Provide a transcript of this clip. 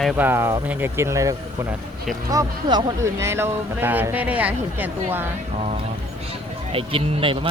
เปล่าไม่เห็นแกกินอะไรเลยคุณอ่ะเต็ม ก็เผื่อคนอื่นไงเราไม่ได้อยากเห็นแก่ตัว อ๋อ ไอ้กินได้ประมาณ